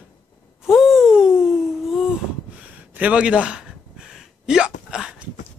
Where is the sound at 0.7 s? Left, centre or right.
Centre.